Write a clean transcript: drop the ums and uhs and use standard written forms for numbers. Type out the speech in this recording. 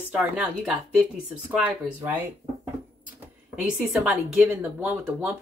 Starting out, you got 50 subscribers, right? And you see somebody giving the one with the 1.